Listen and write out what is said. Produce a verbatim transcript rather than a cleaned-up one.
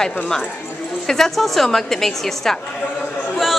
Type of muck? Because that's also a muck that makes you stuck. Well,